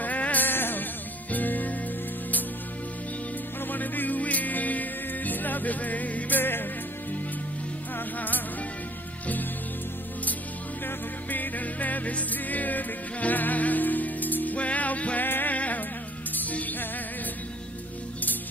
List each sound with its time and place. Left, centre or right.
0.0 s music: left
0.5 s music: left
1.3 s music: left
3.7 s music: left
6.4 s music: left
11.2 s music: left
15.2 s music: left
15.5 s insect: left
16.3 s music: left